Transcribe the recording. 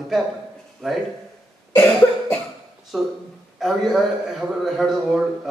Paper, right? So have you ever heard the word?